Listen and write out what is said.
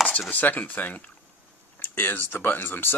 To the second thing is the buttons themselves.